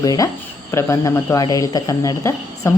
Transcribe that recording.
ಬೇಡ. ಪ್ರಬಂಧ ಮತ್ತು ಆಡಳಿತ ಕನ್ನಡದ.